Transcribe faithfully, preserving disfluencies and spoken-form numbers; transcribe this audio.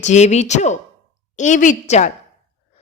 જેવી છો એવી જ ચાલ.